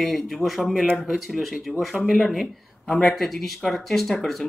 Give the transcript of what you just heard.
যুব সম্মেলন হয়েছিল, সেই যুব সম্মেলনে আমরা একটা জিনিস করার চেষ্টা করেছিলাম।